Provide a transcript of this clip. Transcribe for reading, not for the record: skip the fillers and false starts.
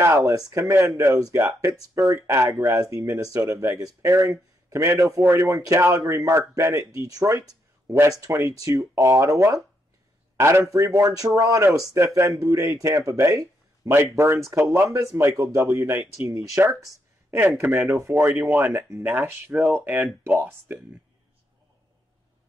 Dallas. Commando's got Pittsburgh, Agraz, the Minnesota Vegas pairing. Commando 481 Calgary, Mark Bennett, Detroit. West 22 Ottawa. Adam Freeborn, Toronto. Stefan Boudet, Tampa Bay. Mike Burns, Columbus. Michael W19, the Sharks. And Commando 481, Nashville and Boston.